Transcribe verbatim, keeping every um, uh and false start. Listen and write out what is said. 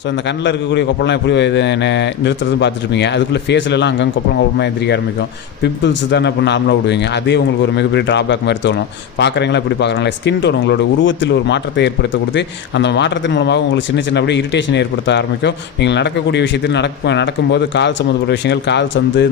So அந்த கண்ணில் இருக்கக்கூடிய கொப்பளம்லாம் எப்படி இது ந- நிறுத்துறதுன்னு பார்த்துட்டு இருப்பீங்க. அதுக்குள்ளே ஃபேஸ்லலாம் அங்கங்கே கொப்பளம் கொப்பளமாக எந்திரிக்க ஆரம்பிக்கும். பிம்பிள்ஸ் தானே இப்போ நார்மலாக விடுவீங்க. அதே உங்களுக்கு ஒரு மிகப்பெரிய ட்ராபேக் மாதிரி தோணும். பார்க்குறீங்களா எப்படி பார்க்குறாங்களா? ஸ்கின் டோன் உங்களோட உருவத்தில் ஒரு மாற்றத்தை ஏற்படுத்த கொடுத்து அந்த மாற்றத்தின் மூலமாக உங்களுக்கு சின்ன சின்ன அப்படியே இரிட்டேஷன் ஏற்படுத்த ஆரம்பிக்கும். நீங்கள் நடக்கக்கூடிய விஷயத்தில் நடக்க நடக்கும்போது கால் சம்மந்தப்பட்ட விஷயங்கள், கால் சந்து.